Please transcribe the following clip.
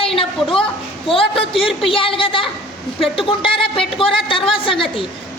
అయినప్పుడు కోర్టు తీర్పు ఇవ్వాలి కదా. పెట్టుకుంటారా పెట్టుకోరా తర్వాత సంగతి.